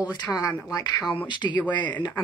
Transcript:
the time, like, how much do you earn? And